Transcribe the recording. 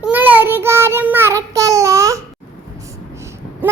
നിങ്ങൾ ഒരു കാര്യം മറക്കല്ലേ.